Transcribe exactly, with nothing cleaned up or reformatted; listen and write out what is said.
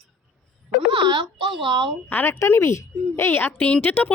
আর একটা নিবি? এই আর তিনটে তো।